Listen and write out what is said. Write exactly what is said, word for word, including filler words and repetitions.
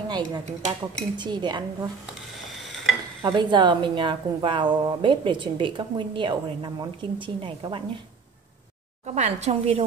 Ngày là chúng ta có kim chi để ăn thôi. Và bây giờ mình cùng vào bếp để chuẩn bị các nguyên liệu để làm món kim chi này các bạn nhé. Các bạn trong video.